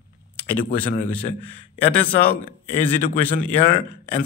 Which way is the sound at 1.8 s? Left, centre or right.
Left.